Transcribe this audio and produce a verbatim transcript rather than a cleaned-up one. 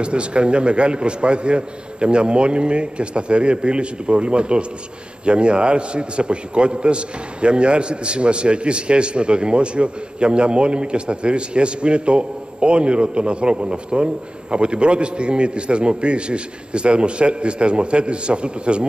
Κάνει μια μεγάλη προσπάθεια για μια μόνιμη και σταθερή επίλυση του προβλήματός τους, για μια άρση της εποχικότητας, για μια άρση της συμβασιακής σχέσης με το δημόσιο, για μια μόνιμη και σταθερή σχέση που είναι το όνειρο των ανθρώπων αυτών από την πρώτη στιγμή της θεσμοποίησης, της, θεσμοθέτησης της θεσμοθέτησης αυτού του θεσμού.